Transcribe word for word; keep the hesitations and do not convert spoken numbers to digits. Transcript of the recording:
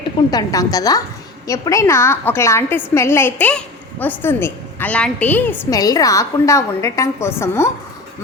పెట్టుకుంటుంటాం కదా, ఎప్పుడైనా ఒకలాంటి స్మెల్ అయితే వస్తుంది. అలాంటి స్మెల్ రాకుండా ఉండటం కోసము.